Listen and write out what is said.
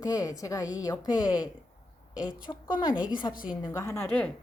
제가 이 옆에 조그만 애기삽수 있는 거 하나를.